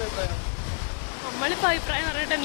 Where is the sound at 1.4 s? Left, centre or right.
Left.